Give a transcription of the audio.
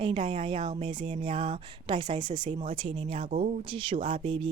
အိမ်တိုင်ရာရောက်မဲစာရင်းများ တိုက်ဆိုင်စစ်ဆေးမှုအခြေအနေများကို ကြည့်ရှုအားပေးပြီး။